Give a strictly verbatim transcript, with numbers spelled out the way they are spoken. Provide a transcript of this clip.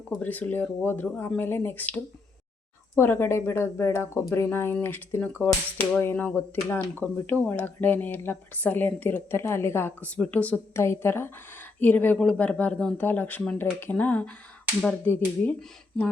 ಕೊಬ್ಬರಿ ಸುಲಿಯೋರು ಹೋದರು. ಆಮೇಲೆ ನೆಕ್ಸ್ಟು ಹೊರಗಡೆ ಬಿಡೋದು ಬೇಡ ಕೊಬ್ಬರಿನ, ಇನ್ನು ಎಷ್ಟು ದಿನಕ್ಕೆ ಒಡೆಸ್ತೀವೋ ಏನೋ ಗೊತ್ತಿಲ್ಲ ಅಂದ್ಕೊಂಬಿಟ್ಟು ಒಳಗಡೆನೇ ಎಲ್ಲ ಪಡ್ಸಾಲೆ ಅಂತಿರುತ್ತಲ್ಲ, ಅಲ್ಲಿಗೆ ಹಾಕಿಸ್ಬಿಟ್ಟು ಸುತ್ತ ಈ ಥರ ಇರುವೆಗಳು ಬರಬಾರ್ದು ಅಂತ ಲಕ್ಷ್ಮಣ ರೇಖೆನ ಬರೆದಿದ್ದೀವಿ.